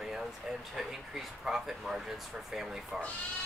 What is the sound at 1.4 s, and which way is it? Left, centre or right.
Speech, centre.